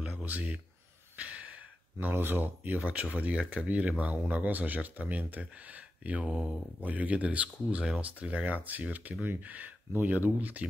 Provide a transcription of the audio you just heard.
Così. Non lo so, io faccio fatica a capire, ma una cosa certamente, io voglio chiedere scusa ai nostri ragazzi, perché noi adulti.